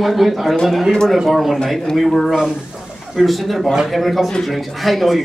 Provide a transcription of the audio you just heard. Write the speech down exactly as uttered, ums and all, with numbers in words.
Went to Ireland, and we were in a bar one night, and we were um, we were sitting at a bar having a couple of drinks. I know you.